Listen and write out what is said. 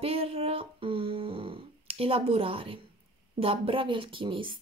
Per elaborare da bravi alchimisti.